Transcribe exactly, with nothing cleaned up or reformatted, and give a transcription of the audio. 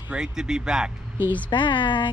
Great to be back. He's back.